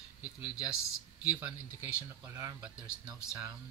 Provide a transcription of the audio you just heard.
It will just give an indication of alarm, but there's no sound.